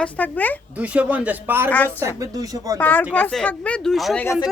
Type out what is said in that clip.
থাকবে 250 পার গজ থাকবে 250, পার গজ থাকবে 250।